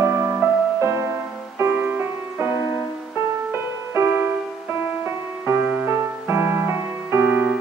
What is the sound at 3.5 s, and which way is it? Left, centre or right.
Music, right.